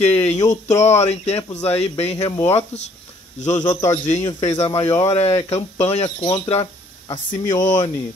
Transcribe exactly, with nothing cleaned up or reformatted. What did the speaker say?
Em outrora, em tempos aí bem remotos, Jojo Todynho fez a maior é, campanha contra a Simioni.